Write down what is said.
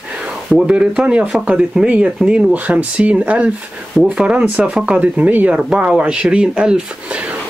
وبريطانيا فقدت 152 ألف، وفرنسا فقدت 124 ألف.